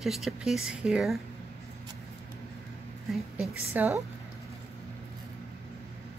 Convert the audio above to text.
Just a piece here. I think so.